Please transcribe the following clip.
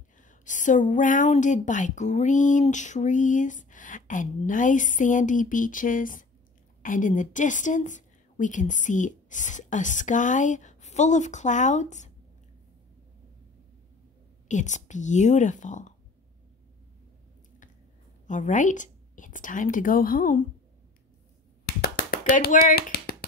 Surrounded by green trees and nice sandy beaches. And in the distance, we can see a sky full of clouds. It's beautiful. All right, it's time to go home. Good work.